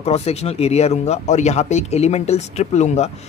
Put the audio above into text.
Cross sectional area लूँगा और यहाँ पे एक एलिमेंटल स्ट्रिप लूँगा।